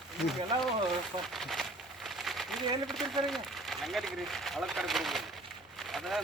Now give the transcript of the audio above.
ಎಲ್ಲ ಇದು ಎಲ್ಲಿ ಬಿಡ್ತೀರಿ ಸರ್ ಈಗ? ಜಂಗಲಿಗೆ ರೀ, ಹಳದ ಕಡೆ ಬಿಡುದು ಅದ.